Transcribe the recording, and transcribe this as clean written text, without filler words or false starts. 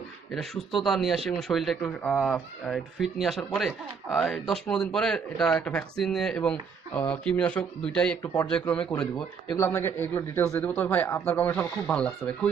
এটা সুস্থতা নিয়ে আসি এবং শরীরটা একটু ফিট নিয়ে আসার পরে 10-15 দিন পরে এটা একটা ভ্যাকসিন এবং কৃমিনাশক দুইটাই একটু পর্যায়ক্রমে করে দেবো। এগুলো আপনাকে এগুলো ডিটেলস দিয়ে দেবো। তবে ভাই আপনার কমেন্ট আমার খুব ভালো লাগছে ভাই, খুবই।